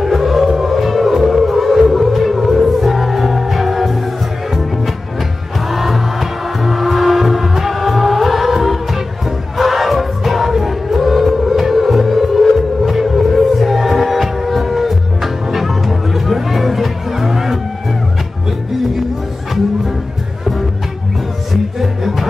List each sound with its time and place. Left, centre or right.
0.0 s music: centre
21.7 s music: centre